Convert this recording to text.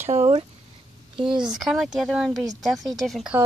Toad. He's kind of like the other one, but he's definitely a different color.